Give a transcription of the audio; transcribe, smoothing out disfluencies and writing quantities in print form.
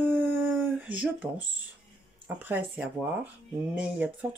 Je pense, après c'est à voir, mais il y a de fortes